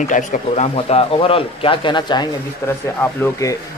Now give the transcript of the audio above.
Types का programme होता है। ओवरऑल क्या कहना चाहेंगे जिस तरह से आप लोगों के?